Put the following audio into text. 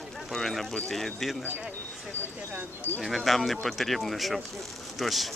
Повинна бути єдина. І нам не потрібно, щоб хтось.